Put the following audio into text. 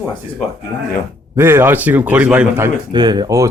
갈 수 있을 것 같기도 한데요. 네, 아, 지금 거리 많이 열심히 한번 해보겠습니다. 네,